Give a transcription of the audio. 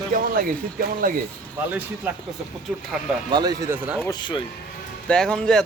কেমন লাগে শীত? কেমন লাগে? ভালোই শীত লাগতেছে, প্রচুর ঠান্ডা। ভালোই শীত আছে না? অবশ্যই। তা এখন যে।